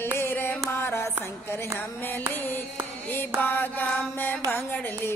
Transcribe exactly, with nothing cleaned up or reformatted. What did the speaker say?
रे मारा शंकर हमेली ई बागा में भंगड़ली।